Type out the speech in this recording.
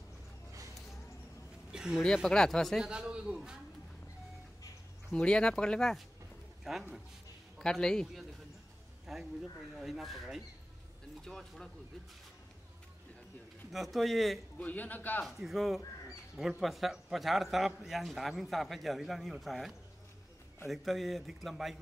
मुड़िया पकड़ा हथवा से, मुड़िया ना पकड़ ले बा। काट लई। मुझे पकड़ाई ना पकड़ाई। दोस्तों ये इसको घोड़ पछाड़ सांप यानी धामिन सांप है, जहरीला नहीं होता है। अधिकतर ये अधिक लंबाई।